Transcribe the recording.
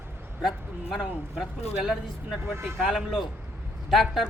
మనం బ్రతుకులు వెల్లడిస్తున్నటువంటి కాలంలో డాక్టర్.